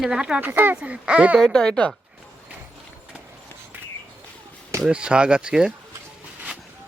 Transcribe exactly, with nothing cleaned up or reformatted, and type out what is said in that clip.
হাঁটো হাঁটো, চলো চলো। এটা এটা এটা আরে শাক আজকে।